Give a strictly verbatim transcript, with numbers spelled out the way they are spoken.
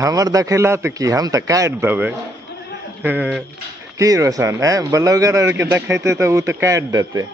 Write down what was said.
हमर देखेला तऽ की, हम तऽ काटि देबै। की रोशन, हैं ब्लॉगर आरके देखेतै तऽ ओ तऽ काटि देतै।